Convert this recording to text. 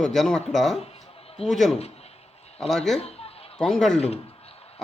జనం అక్కడ పూజలు, అలాగే పొంగళ్ళు.